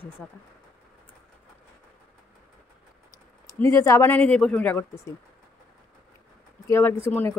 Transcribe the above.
চাটা। নিজে চা বানায় নিজেই প্রশংসা করতেছি, কেউ আবার কিছু মনে।